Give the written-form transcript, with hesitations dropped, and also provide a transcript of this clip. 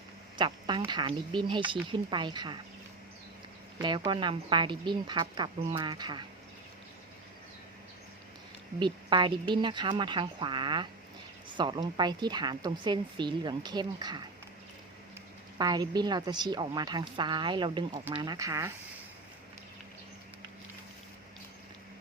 จับตั้งฐานริบบิ้นให้ชี้ขึ้นไปค่ะ แล้วก็นำปลายริบบิ้นพับกลับลงมาค่ะ บิดปลายริบบิ้นนะคะมาทางขวา สอดลงไปที่ฐานตรงเส้นสีเหลืองเข้มค่ะ ปลายริบบิ้นเราจะชี้ออกมาทางซ้าย เราดึงออกมานะคะ